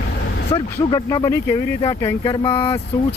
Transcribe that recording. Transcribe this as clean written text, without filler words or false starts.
Sir, શું ઘટના બની? કેવી રીતે આ ટેન્કરમાં શું?